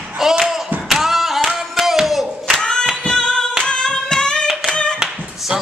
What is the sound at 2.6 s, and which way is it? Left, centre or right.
Singing, centre.